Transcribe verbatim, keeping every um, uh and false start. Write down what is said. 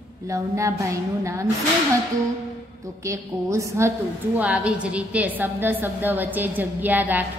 લવના ભાઈનું નામ શું હતું? તો કે કુશ હતું. જુઓ, આવી જ રીતે શબ્દ શબ્દ વચ્ચે જગ્યા રાખી.